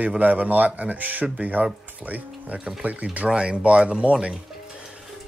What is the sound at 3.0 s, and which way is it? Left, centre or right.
Speech, right.